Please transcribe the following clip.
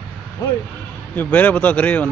ನೀವು ಬೇರೆ ಬತ್ತಾಕ್ರಿ.